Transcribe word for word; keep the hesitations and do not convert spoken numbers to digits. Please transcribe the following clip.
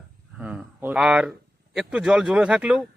হ্যাঁ ও- আর একটু জল জমে থাকলেও।